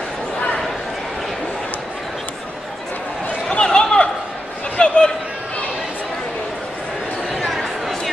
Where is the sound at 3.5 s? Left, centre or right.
Left.